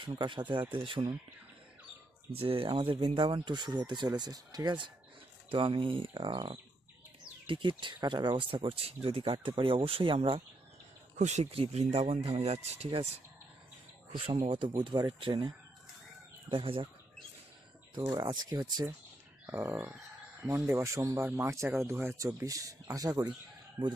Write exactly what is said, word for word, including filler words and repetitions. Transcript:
করার সাথে সাথে শুনুন যে আমাদের বৃন্দাবন ট্যুর শুরু হতে চলেছে, ঠিক আছে? তো আমি টিকিট কাটার ব্যবস্থা করছি, যদি কাটতে পারি অবশ্যই আমরা খুব শীঘ্রই বৃন্দাবন ধামে যাচ্ছি, ঠিক আছে? খুব সম্ভবত বুধবারের ট্রেনে, দেখা যাক। তো আজকে হচ্ছে মন্ডে বা সোমবার, মার্চ এগারো দু হাজার চব্বিশ। আশা করি বুধ।